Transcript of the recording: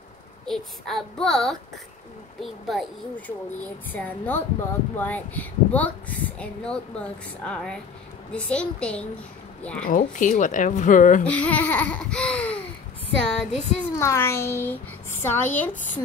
It's a book, but usually it's a notebook, but books and notebooks are the same thing. Yeah. Okay, whatever. So this is my science.